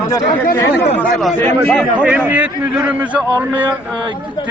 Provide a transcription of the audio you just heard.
Emniyet müdürümüzü almaya.